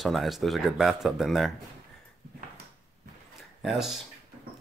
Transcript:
So nice. There's a good bathtub in there. Yes.